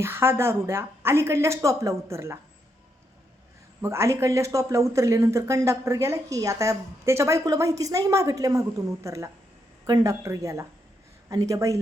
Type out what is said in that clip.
हा दारुडा अलीकडल्या स्टॉपला उतरला. मग अलीकडल्या स्टॉपला उतरल्यानंतर कंडक्टर गेला की, आता त्याच्या बायकोला माहितीच नाही मागटल्या मागटून उतरला. कंडक्टर गेला आणि त्या बाईला.